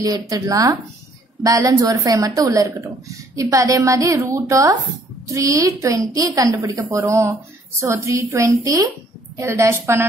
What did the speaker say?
எடுத்துடலாம். பேலன்ஸ் ஒரு 5 மட்டும் உள்ள இருக்கட்டும். இப்போ அதே மாதிரி ரூட் ஆஃப் 320 கண்டுபிடிக்க போறோம். So 320 L dash பண்ணணும்.